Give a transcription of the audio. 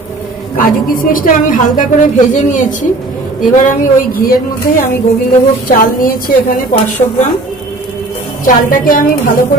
কাজু কিশমিশটা আমি হালকা করে ভেজে নিয়েছি। এবার আমি ওই ঘিয়ের মধ্যেই আমি গোবিন্দভোগ চাল নিয়েছি এখানে 500 গ্রাম। চালটাকে আমি ভালো করে